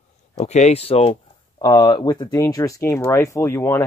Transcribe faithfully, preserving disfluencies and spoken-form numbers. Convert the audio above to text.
Okay, so uh, with the dangerous game rifle, you want to